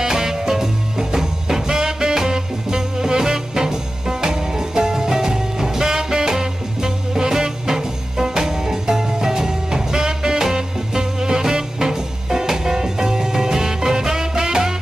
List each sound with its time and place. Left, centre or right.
0.0 s music: centre